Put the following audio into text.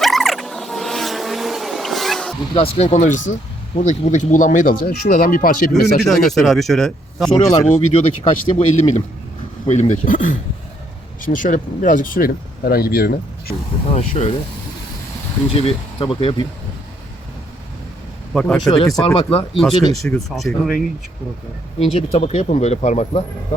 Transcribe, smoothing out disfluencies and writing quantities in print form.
Bu plastik renk onarıcısı. Buradaki buğulanmayı da alacak. Şuradan bir parça yapayım mesela. Ürünü bir daha göster abi şöyle. Tam Soruyorlar bu videodaki kaç diye. Bu 50 milim. Bu elimdeki. Şimdi şöyle birazcık sürelim herhangi bir yerine. Hemen şöyle ince bir tabaka yapayım. Bunu Bak arkadaki şöyle sepet kaskın parmakla ince bir ışığı gözüküyor. Kaskın rengi çıktı ortaya. ince bir tabaka yapın böyle parmakla.